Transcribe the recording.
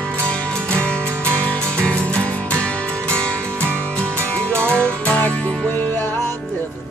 You don't like the way I'm living.